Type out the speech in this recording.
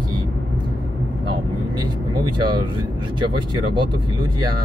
I no, mieliśmy mówić o życiowości robotów i ludzi, a